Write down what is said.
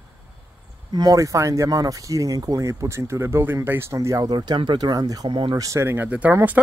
modifying the amount of heating and cooling it puts into the building based on the outdoor temperature and the homeowner setting at the thermostat.